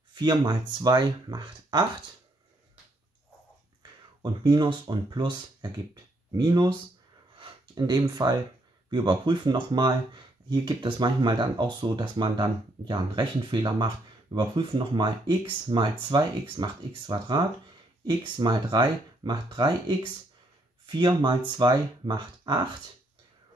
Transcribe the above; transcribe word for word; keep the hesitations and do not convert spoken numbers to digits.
vier mal zwei macht acht. Und Minus und Plus ergibt Minus. In dem Fall, wir überprüfen nochmal. Hier gibt es manchmal dann auch so, dass man dann ja einen Rechenfehler macht. Überprüfen nochmal, x mal zwei x macht x Quadrat, x mal drei macht drei x, vier mal zwei macht acht.